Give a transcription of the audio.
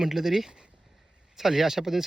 म्हटलं तरी चालेल. हे अशा पद्धतीने.